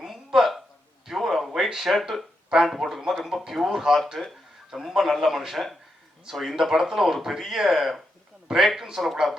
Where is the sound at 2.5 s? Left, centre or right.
Centre.